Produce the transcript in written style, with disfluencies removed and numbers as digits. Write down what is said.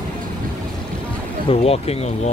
We're walking along.